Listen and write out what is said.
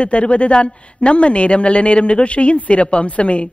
தருவதுதான் நம்ம நேரம் நல்ல நேரம் நிகழ்ச்சியின் சிறப்பு அம்சமே.